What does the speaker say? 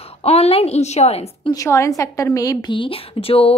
Online insurance, insurance sector में भी जो